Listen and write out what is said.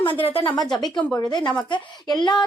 மந்திரத்தை நம்ம ஜபிக்கும் பொழுது நமக்கு எல்லா